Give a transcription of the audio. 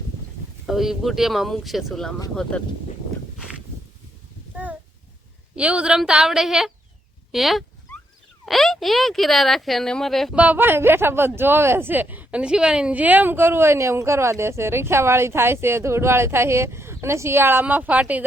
હવે એ બૂટ એમાં મૂકશે ચૂલામાં હોતર. એવું જ રમતા આવડે હે? હે એ કિરા રાખે અને મારે બાપા બેઠા બસ જોવે છે અને શિવાની જેમ કરવું હોય ને એમ કરવા દેશે. રીક્ષાવાળી થાય છે, ધૂળવાળી થાય છે અને શિયાળામાં ફાટી.